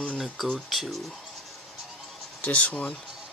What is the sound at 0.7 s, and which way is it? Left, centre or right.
Speech, centre.